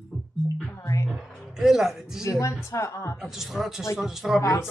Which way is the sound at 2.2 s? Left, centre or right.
Left.